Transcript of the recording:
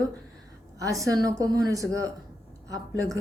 असं नको म्हणूस गं, आपलं.